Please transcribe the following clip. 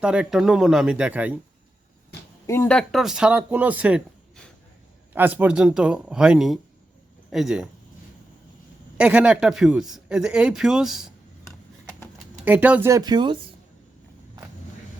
তার একটা নমুনা আমি দেখাই। ইন্ডাক্টর ছাড়া কোনো সেট আজ পর্যন্ত হয়নি। এই যে এখানে একটা ফিউজ, এই যে এই ফিউজ, এটাও যে ফিউজ।